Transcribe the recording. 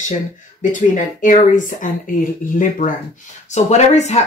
Between an Aries and a Libran. So whatever is happening.